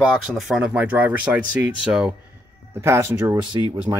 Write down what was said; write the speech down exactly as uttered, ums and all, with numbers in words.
Box on the front of my driver's side seat, so the passenger seat was my